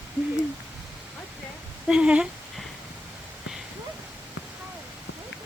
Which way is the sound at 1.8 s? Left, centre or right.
Centre.